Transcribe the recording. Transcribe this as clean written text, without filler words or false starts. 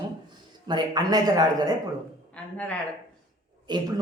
మరి అన్న అయితే రాడు కదా ఇప్పుడు? అన్న రాడు. ఎప్పుడు?